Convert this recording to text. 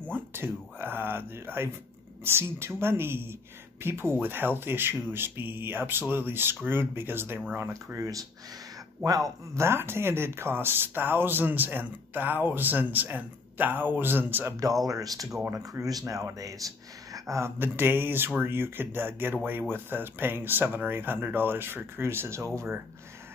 Want to. I've seen too many people with health issues be absolutely screwed because they were on a cruise. Well, that and it costs thousands and thousands and thousands of dollars to go on a cruise nowadays. The days where you could get away with paying $700 or $800 for a cruise is over.